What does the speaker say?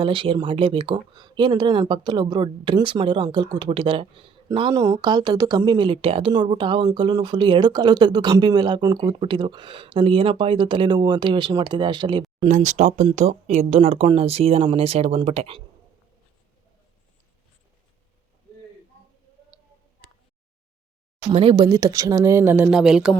ಎಲ್ಲ ಶೇರ್ ಮಾಡಲೇಬೇಕು. ಏನಂದರೆ, ನನ್ನ ಪಕ್ಕದಲ್ಲಿ ಒಬ್ಬರು ಡ್ರಿಂಕ್ಸ್ ಮಾಡಿರೋ ಅಂಕಲ್ ಕೂತ್ಬಿಟ್ಟಿದ್ದಾರೆ. ನಾನು ಕಾಲು ತೆಗೆದು ಕಂಬಿ ಮೇಲಿಟ್ಟೆ. ಅದು ನೋಡ್ಬಿಟ್ಟು ಆ ಅಂಕಲೂ ಫುಲ್ಲು ಎರಡು ಕಾಲು ತೆಗೆದು ಕಂಬಿ ಮೇಲೆ ಹಾಕೊಂಡು ಕೂತ್ಬಿಟ್ಟಿದ್ರು. ನನಗೇನಪ್ಪ ಇದು ತಲೆನೋವು ಅಂತ ಯೋಚನೆ ಮಾಡ್ತಿದ್ದೆ. ಅಷ್ಟರಲ್ಲಿ ನನ್ನ ಸ್ಟಾಪ್ ಅಂತೂ ಎದ್ದು ನಡ್ಕೊಂಡು ನಾನು ಸೀದಾ ನಮ್ಮ ಮನೆ ಸೈಡ್ ಬಂದ್ಬಿಟ್ಟೆ. ಮನೆಗೆ ಬಂದಿದ ತಕ್ಷಣವೇ ನನ್ನನ್ನು welcome.